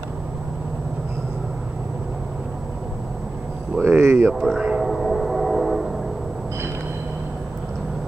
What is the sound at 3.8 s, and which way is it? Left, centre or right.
Speech, right.